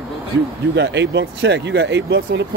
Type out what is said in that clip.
You got $8 check. You got $8 on the